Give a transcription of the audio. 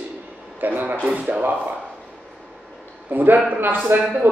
Karena Nabi sudah wafat. Kemudian penafsiran itu.